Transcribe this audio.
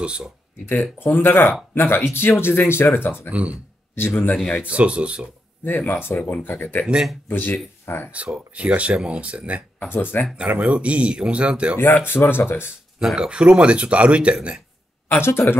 そうそいて、ホンダが、なんか一応事前に調べてたんですよね。うん。自分なりにあいつは。そうそうそう。で、まあ、それこにかけて、ね。無事、はい。そう。東山温泉ね。あ、そうですね。あれもいい温泉だったよ。いや、素晴らしかったです。なんか風呂までちょっと歩いたよね。あ、ちょっと歩き